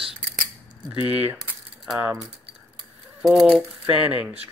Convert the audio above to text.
The full fanning.